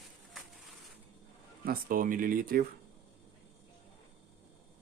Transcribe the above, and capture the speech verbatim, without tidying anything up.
На сто мілілітрів.